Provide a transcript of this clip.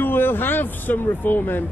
Will have some Reform